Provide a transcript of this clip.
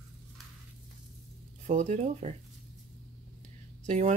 Fold it over. So you want